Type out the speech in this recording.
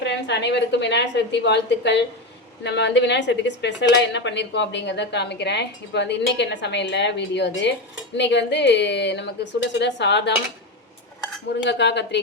Friends, அனைவருக்கும் விநாயகர் சதுர்த்தி வாழ்த்துக்கள். நம்ம வந்து விநாயகர் சதுர்த்திக்கு ஸ்பெஷலாக என்ன பண்ணியிருக்கோம் அப்படிங்கிறத காமிக்கிறேன். இப்போ வந்து இன்றைக்கி என்ன சமையலில் வீடியோ அது. இன்றைக்கி வந்து நமக்கு சுட சுட சாதம், முருங்கைக்காய் கத்திரிக்காய்.